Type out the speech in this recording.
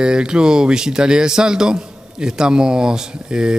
El Club Villa Italia de Salto, estamos